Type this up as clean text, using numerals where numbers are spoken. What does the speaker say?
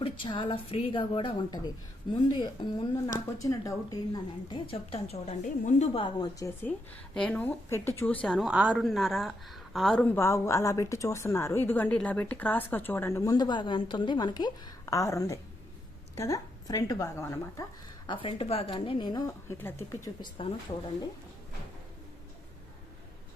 ఇప్పుడు చాలా ఫ్రీగా కూడా ఉంటుంది. ముందు ముందు నాకు వచ్చిన డౌట్ ఏంటని అంటే చెప్తాను చూడండి. ముందు భాగం వచ్చేసి నేను పెట్టి చూశాను, 6.5 6.25 అలా పెట్టి చూస్తున్నారు. ఇదిగోండి ఇలా పెట్టి క్రాస్గా చూడండి. ముందు భాగం ఎంత ఉంది మనకి? 6 ఉంది కదా, ఫ్రంట్ భాగం అనమాట. ఆ ఫ్రంట్ భాగాన్ని నేను ఇట్లా తిప్పి చూపిస్తాను చూడండి.